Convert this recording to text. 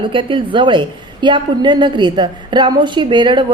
तालुक्यातील जवळे या पुण्यनगरीत रामोशी बेरड.